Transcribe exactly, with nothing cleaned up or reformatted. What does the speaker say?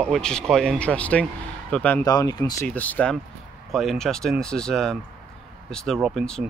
Which is quite interesting. If I bend down, you can see the stem. Quite interesting. This is um, this is the Robinson.